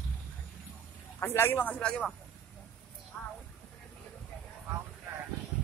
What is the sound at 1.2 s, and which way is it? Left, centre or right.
Speech, left.